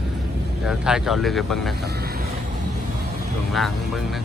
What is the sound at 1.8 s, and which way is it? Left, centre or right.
Vehicle, right.